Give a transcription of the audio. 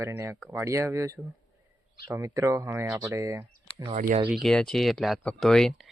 કરીને વાડીએ આવ્યો છું. તો મિત્રો, હવે આપણે વાડીએ આવી ગયા છીએ, એટલે હાથ પગ ધોઈ.